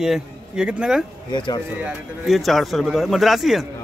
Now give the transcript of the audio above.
ये कितने का है? ये 400। ये 400 रुपये का है। मद्रासी है?